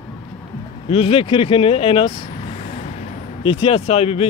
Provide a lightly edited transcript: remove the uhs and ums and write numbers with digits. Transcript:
%40'ını en az ihtiyaç sahibi bir